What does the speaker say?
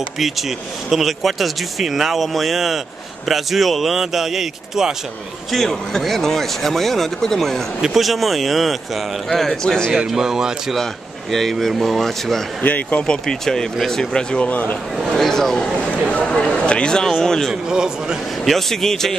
Palpite. Estamos em quartas de final amanhã, Brasil e Holanda. E aí, o que tu acha, velho? Tiro. Amanhã é nóis. É amanhã não, depois da manhã. Depois de amanhã, cara. É, depois aí, irmão Átila. E aí, meu irmão Átila. E aí, qual é o palpite aí pra esse Brasil e Holanda? 3-1. 3-1, de novo, né? E é o seguinte, hein?